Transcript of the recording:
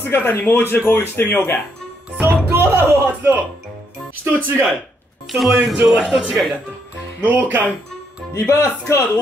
姿にもう一度攻撃してみようか。速攻魔法発動。人違い。その炎上は人違いだった。脳幹。リバースカード。